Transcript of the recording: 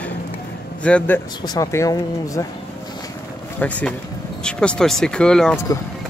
Z71. Fait que c'est. Je sais pas si c'est un CK là, en tout cas.